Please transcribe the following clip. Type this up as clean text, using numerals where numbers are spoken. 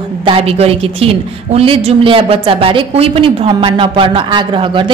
दावी गरेकी थिइन्। उनले जुम्ल्याहा बच्चाबारे कोही पनि भ्रममा नपर्न आग्रह गर्दै।